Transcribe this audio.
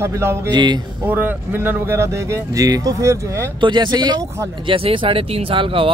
पिलाओगे जी। और मिनरल वगैरह देगे जी। तो फिर जो है तो जैसे ये 3.5 साल का हुआ।